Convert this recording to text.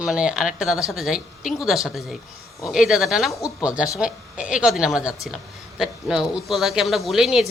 মানে আরেকটা দাদার সাথে যাই, টিঙ্কুদার সাথে যাই। এই দাদাটার নাম উৎপল, যার সঙ্গে এই কদিন আমরা যাচ্ছিলাম। তা উৎপলদাকে আমরা বলেই নিয়েছি।